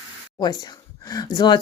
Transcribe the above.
Ось. Взяла.